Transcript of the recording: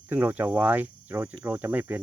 ซึ่งเราจะไว้เราจะไม่เปลี่ยน